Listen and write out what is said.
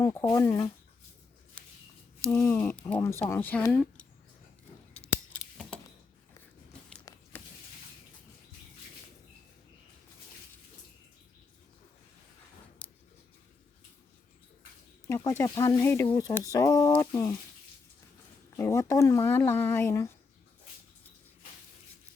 งคลนะ นี่ห่มสองชั้น แล้วก็จะพันให้ดูสดๆนี่ หรือว่าต้นม้าลายนะ